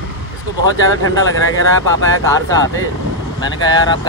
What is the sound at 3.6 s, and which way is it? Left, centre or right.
Speech, centre.